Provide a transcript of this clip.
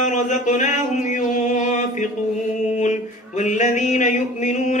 رزقناهم ينفقون. والذين يؤمنون.